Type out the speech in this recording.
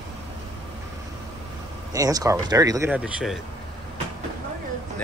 Damn, this car was dirty. Look at that shit.